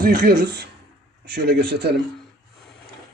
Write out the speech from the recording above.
Yıkıyoruz. Şöyle gösterelim.